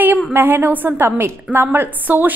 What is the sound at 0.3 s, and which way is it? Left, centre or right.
A woman's voice, right.